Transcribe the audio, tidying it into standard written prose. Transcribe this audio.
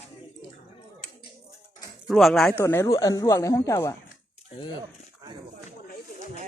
ลวกหลายต้นในลวกอันลวกในห้องเจ้าอ่ะ เออ